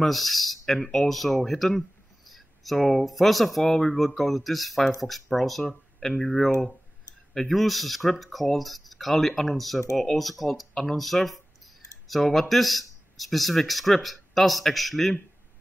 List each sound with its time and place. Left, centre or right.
0.0 s speech: centre